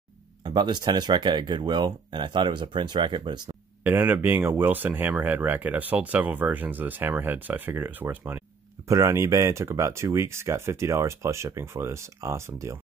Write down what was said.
I bought this tennis racket at Goodwill, and I thought it was a Prince racket, but it's not. It ended up being a Wilson Hammerhead racket. I've sold several versions of this Hammerhead, so I figured it was worth money. I put it on eBay. It took about 2 weeks, got $50 plus shipping for this. Awesome deal.